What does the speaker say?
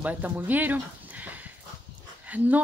Этому верю. Но